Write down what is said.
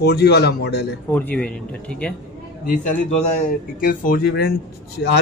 4G वाला model है। 4G variant है, ठीक है। जी सर, 2021 4G variant.